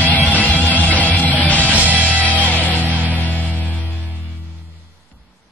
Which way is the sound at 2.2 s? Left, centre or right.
Left.